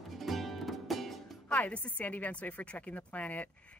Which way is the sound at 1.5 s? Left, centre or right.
Left.